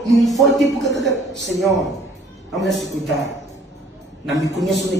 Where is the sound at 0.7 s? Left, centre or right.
Left.